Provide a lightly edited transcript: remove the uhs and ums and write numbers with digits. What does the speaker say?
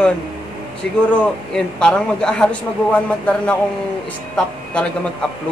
Siguro, yun, parang halos mag 1 month na rin akong stop talaga mag-upload.